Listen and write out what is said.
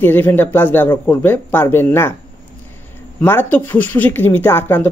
রেফেন্ডা plus ব্যবহার করতে পারবেন না। মারাত্মক ফুসফুসে কৃমিতে আক্রান্ত।